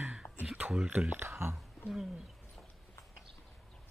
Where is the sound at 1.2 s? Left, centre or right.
Right.